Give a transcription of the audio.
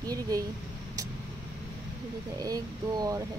गिर गई। ये देखिए एक दो और है।